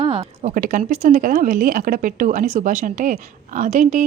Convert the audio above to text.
ఒకటి కనిపిస్తుంది కదా, వెళ్ళి అక్కడ పెట్టు అని సుభాష్ అంటే, అదేంటి?